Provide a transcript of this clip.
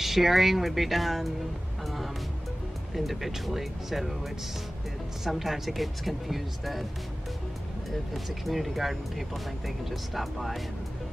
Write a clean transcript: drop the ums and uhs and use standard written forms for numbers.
Shearing would be done individually, so it's sometimes it gets confused that if it's a community garden, people think they can just stop by and